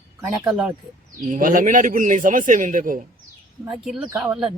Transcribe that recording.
కణకల్లాకి. వాళ్ళు అమ్మినారు. ఇప్పుడు నీ సమస్య ఏమి ఇంతకు? నాకు ఇల్లు కావాలని.